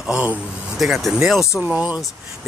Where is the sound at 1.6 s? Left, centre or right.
Centre.